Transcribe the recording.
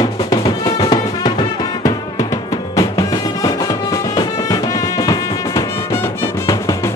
(no speech)